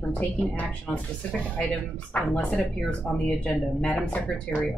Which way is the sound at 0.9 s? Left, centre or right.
Centre.